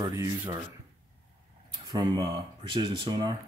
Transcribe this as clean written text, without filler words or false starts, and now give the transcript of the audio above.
To use are from Precision Sonar.